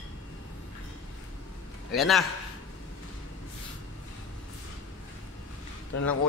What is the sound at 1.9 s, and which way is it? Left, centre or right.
Speech, centre.